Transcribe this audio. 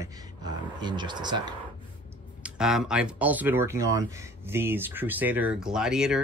in just a sec. I've also been working on these Crusader Gladiator.